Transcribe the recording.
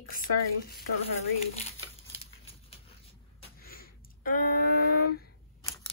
Sorry, don't know how to read.